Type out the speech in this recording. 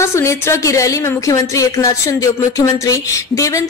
सुनेत्रा की रैली में मुख्यमंत्री एकनाथ शिंदे, उप मुख्यमंत्री देवेंद्र।